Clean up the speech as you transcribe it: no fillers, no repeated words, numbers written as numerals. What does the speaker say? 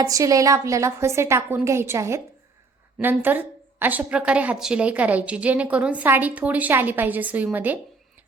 हातशिलाईला आपल्याला फसे टाकून घ्यायचे आहेत. नंतर अशा प्रकारे हातशिलाई करायची, जेणेकरून साडी थोडीशी आली पाहिजे सुईमध्ये.